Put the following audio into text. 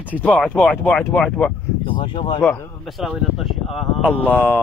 تباع تباع تباع تباع تباع. شوفها شوفها بس راوينا الطرشي. الله.